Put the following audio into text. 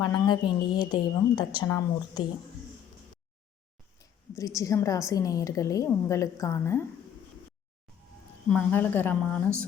வணங்க வேண்டிய தெய்வம் தட்சணாமூர்த்தி. விருச்சிகம் ராசி நேயர்களே, உங்களுக்கான மங்களகரமான.